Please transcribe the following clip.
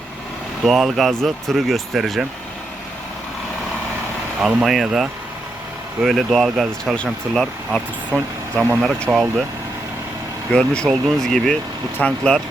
Doğalgazlı tırı göstereceğim. Almanya'da böyle doğalgazlı çalışan tırlar artık son zamanlara çoğaldı. Görmüş olduğunuz gibi bu tanklar.